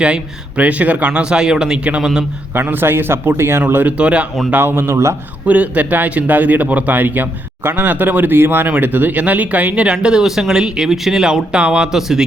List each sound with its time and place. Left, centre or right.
0.0 s a man's voice: right
1.2 s speech: centre
2.6 s speech: right
3.7 s speech: right
3.9 s a man's voice: right
4.5 s speech: right
5.5 s a man's voice: right
11.9 s speech: centre